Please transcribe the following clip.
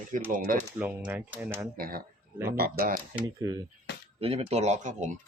ขึ้นลงได้ กดลงนั้นแค่นั้น นะฮะ และ แล้วปรับได้ อันนี้คือ ตัวนี้เป็นตัวล็อกครับผม